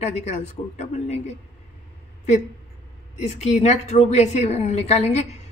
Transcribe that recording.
दिख रहा है उसको उल्टा बुन लेंगे। फिर इसकी नेक्स्ट रो भी ऐसे निकालेंगे।